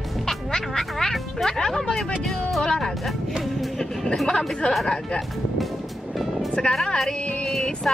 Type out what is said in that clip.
Aku pakai baju olahraga. Emang habis olahraga. Sekarang hari